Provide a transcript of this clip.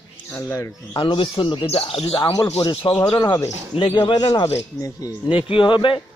আল্লাহর হুকুম। আর নবীর সুন্নত, এটা যদি আমল করে সব হবে না হবে, নেকি হবে না না হবে? নেকি। নেকি হবে।